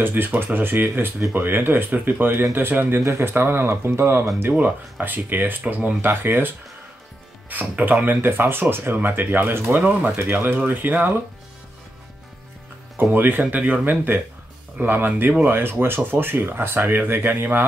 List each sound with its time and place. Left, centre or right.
0.0 s speech: right
13.1 s speech: right